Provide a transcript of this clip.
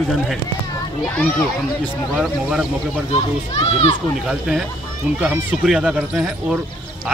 जन है वो उनको हम इस मुबारक मौके पर जो कि उस जुलूस को निकालते हैं, उनका हम शुक्रिया अदा करते हैं। और।